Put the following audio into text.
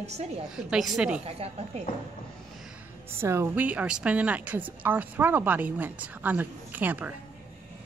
Lake City, I think. Lake City. Look, I got my paper. So we are spending the night because our throttle body went on the camper.